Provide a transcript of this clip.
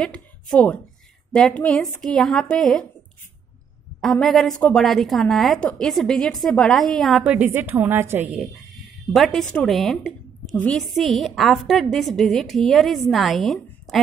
4. That means कि यहाँ पे हमें अगर इसको बड़ा दिखाना है तो इस डिजिट से बड़ा ही यहाँ पे डिजिट होना चाहिए। But student, we see after this digit here is 9.